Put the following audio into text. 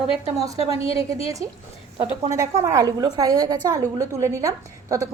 একটা মশলা বানিয়ে রেখে দিয়েছি। ততক্ষণে দেখো আমার আলুগুলো ফ্রাই হয়ে গেছে, আলুগুলো তুলে নিলাম। ততক্ষণ।